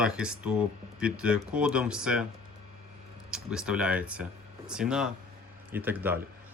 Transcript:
Захисту під кодом все виставляється ціна і так далі.